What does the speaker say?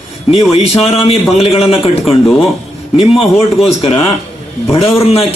ನೀವು ಐಷಾರಾಮಿ ಬಂಗ್ಲೆಗಳನ್ನ ಕಟ್ಕೊಂಡು ನಿಮ್ಮ ಹೋಟ್ಗೋಸ್ಕರ ಬಡವರನ್ನ.